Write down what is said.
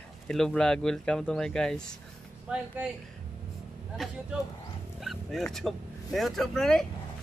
Hello vlog, welcome to my guys. Smile kay nana sa YouTube. Sa YouTube. Sa YouTube na ni.